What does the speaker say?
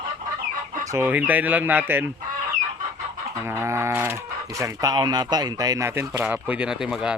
So hintayin na lang natin mga isang taon nata, hintayin natin para pwede natin magamit.